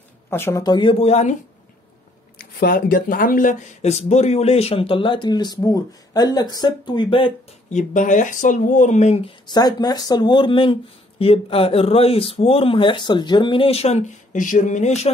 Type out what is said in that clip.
عشان اطيبه يعني. فجت عامله sporulation، طلعت ال spore. قال لك سبته يبات يبقى هيحصل warming. ساعة ما يحصل warming يبقى ال rice worm هيحصل germination. ال germination.